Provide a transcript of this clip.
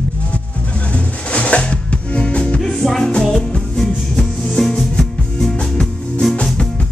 This one called Confucius.